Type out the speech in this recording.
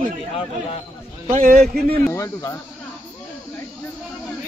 নেকি? তই এইখিনি মোবাইলটো কাৰ?